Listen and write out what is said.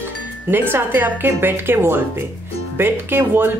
Next आते हैं आपके बेड के वॉल पे। बेड के वॉल।